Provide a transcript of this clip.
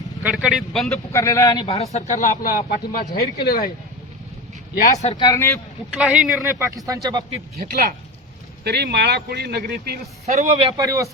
कडकडीत बंद पुकारलेला आहे आणि भारत सरकारला आपला पाठिंबा जाहीर केलेला आहे. या सरकारने कुठलाही निर्णय पाकिस्तानच्या बाबतीत घेतला तरी माळाकोळी नगरीतील सर्व व्यापारी व